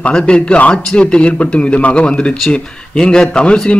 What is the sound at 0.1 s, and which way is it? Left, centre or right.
Speech, left.